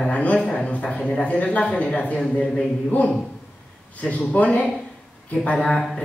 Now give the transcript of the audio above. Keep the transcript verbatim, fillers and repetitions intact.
La nuestra, nuestra generación es la generación del baby boom. Se supone que para